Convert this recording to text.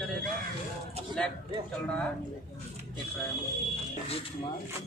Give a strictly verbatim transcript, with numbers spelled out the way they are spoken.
Black चल रहा है, देख रहे हैं। कुमार।